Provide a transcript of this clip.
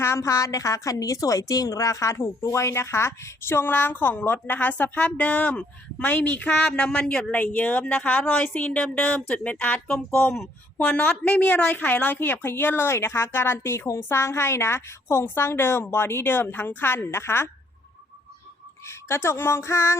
ห้ามพลาดนะคะ คันนี้สวยจริงราคาถูกด้วยนะคะ ช่วงล่างของรถนะคะ สภาพเดิม ไม่มีคราบน้ำมันหยดไหลเยิ้มนะคะ รอยซีลเดิมๆ จุดเม็ดอาร์ตกลมๆ หัวน็อตไม่มีรอยไขรอยขยับเขยื้อนเลยนะคะ การันตีโครงสร้างให้นะ โครงสร้างเดิม บอดี้เดิมทั้งคันนะคะ กระจกมองข้าง